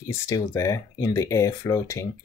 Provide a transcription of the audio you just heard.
is still there in the air floating.